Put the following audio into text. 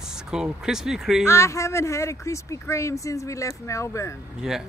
It's called Krispy Kreme. I haven't had a Krispy Kreme since we left Melbourne. Yeah.